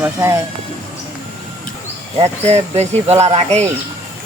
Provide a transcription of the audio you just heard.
মশাই, এর চেয়ে বেশি বলার আগেই।